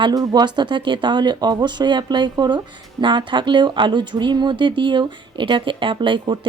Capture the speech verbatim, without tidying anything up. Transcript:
আলুর বস্তা থাকে তাহলে অবশ্যই অ্যাপ্লাই করো, না থাকলেও আলু ঝুড়ির মধ্যে দিয়েও এটাকে অ্যাপ্লাই করতে।